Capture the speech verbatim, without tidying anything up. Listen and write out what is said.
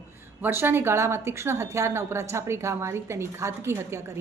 વર્ષાને ગળામાં તીક્ષ્ણ હથિયારના ઉપરા છાપરી ઘા મારી તેની ઘાતકી હત્યા કરી.